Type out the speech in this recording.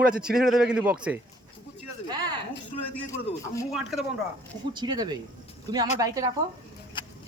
আছে, ছিঁড়ে ছিঁড়ে দেবে কিন্তু বক্সে। মুখ আটকে দেবো আমরা। কুকুর ছিঁড়ে দেবে। তুমি আমার বাড়িতে রাখো।